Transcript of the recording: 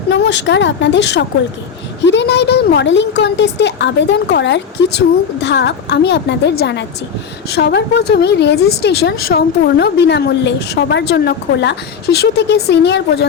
নমস্কার আপনাদের সকলকে। Hidden idol modelling কন্টেস্টে আবেদন করার কিছু ধাপ আমি আপনাদের জানাচ্ছি। সবার প্রথমেই রেজিস্ট্রেশন সম্পূর্ণ বিনামূল্যে, সবার জন্য খোলা, শিশু থেকে সিনিয়র পর্যন্ত।